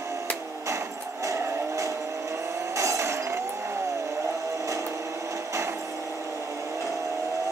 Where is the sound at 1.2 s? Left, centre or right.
Right.